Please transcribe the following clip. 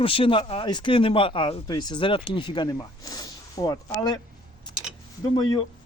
Шина, а іскри нема, то есть зарядки ніфіга нема. От, але думаю,